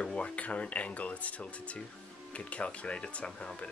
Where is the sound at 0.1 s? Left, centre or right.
Left.